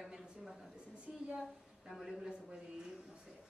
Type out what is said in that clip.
Fragmentación bastante sencilla, la molécula se puede dividir, no sé,